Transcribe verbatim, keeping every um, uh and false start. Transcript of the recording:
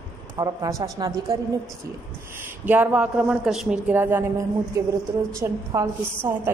और अपना शासनाधिकारी नियुक्त किए। ग्यारहवां आक्रमण कश्मीर के राजा ने महमूद के विरुद्ध रोशन फाल की सहायता।